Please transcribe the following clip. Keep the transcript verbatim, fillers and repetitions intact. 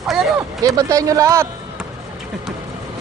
Ayan o. Kaya bantayan nyo lahat.